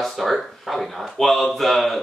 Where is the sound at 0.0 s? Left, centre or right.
Centre.